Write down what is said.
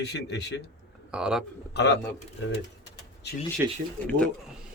Eşin eşi. Arap. Arap. Onlar- Evet. Çilli şeşin. Bu.